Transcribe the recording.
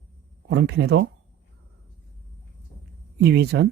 오른편에도 2회전.